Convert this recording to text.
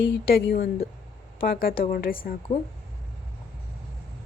ಲೈಟಾಗಿ ಒಂದು ಪಾಕ ತೊಗೊಂಡ್ರೆ ಸಾಕು.